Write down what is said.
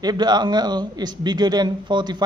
If the angle is bigger than 45